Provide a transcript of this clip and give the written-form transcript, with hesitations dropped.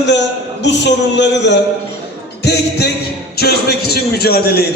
Da bu sorunları da tek tek çözmek için mücadele ediyoruz.